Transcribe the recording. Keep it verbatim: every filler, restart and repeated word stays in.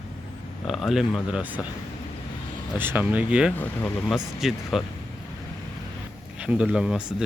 আলিম মাদ্রাসা। আর সামনে গিয়ে ওটা হলো মসজিদ ঘর। আলহামদুলিল্লাহ, মসজিদের।